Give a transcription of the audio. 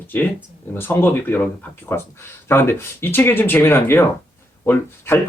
뭐 선거도 있고 여러 개 바뀔 것 같습니다. 자, 근데 이 책이 좀 재미난 게요. 달.